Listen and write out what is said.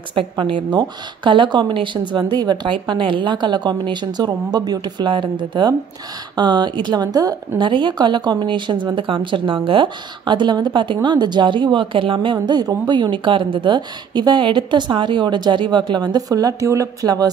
Expect பண்ணியிருந்தோம். Colour combinations வந்து இவ ட்ரை பண்ண எல்லா கலர் காம்பினேஷன்ஸும் ரொம்ப பியூட்டிஃபுல்லாக இருந்தது. இதில் வந்து நிறைய கலர் காம்பினேஷன்ஸ் வந்து காமிச்சிருந்தாங்க. அதில் வந்து பார்த்திங்கன்னா அந்த ஜரி ஒர்க் எல்லாமே வந்து ரொம்ப யூனிக்காக இருந்தது. இவ எடுத்த சாரியோட ஜரி ஒர்க்கில் வந்து ஃபுல்லாக டியூலிப் ஃப்ளவர்ஸ்.